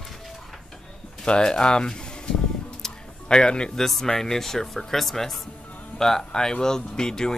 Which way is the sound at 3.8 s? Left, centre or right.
Centre.